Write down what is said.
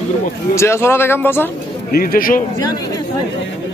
Necha so'radi ekan bozor? Nerede shu?